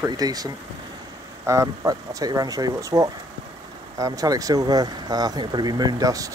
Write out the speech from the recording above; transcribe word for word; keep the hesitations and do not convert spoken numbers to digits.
Pretty decent. Um, right, I'll take you around and show you what's what. Uh, metallic silver, uh, I think it'll probably be moon dust.